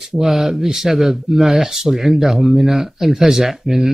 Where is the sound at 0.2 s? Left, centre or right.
Centre.